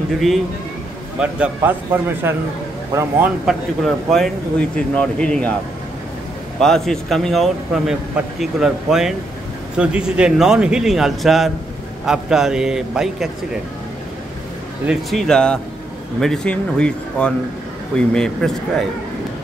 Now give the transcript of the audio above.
Injury, but the pus formation from one particular point which is not healing up. Pus is coming out from a particular point. So this is a non-healing ulcer after a bike accident. Let's see the medicine which one we may prescribe.